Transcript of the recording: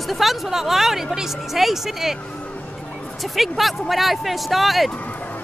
The fans were that loud, but it's ace, isn't it? To think back from when I first started.